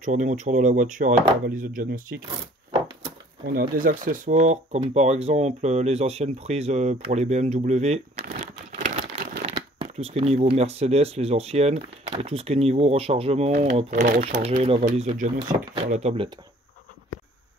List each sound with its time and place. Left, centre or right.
0.0 s speech: right
3.4 s speech: right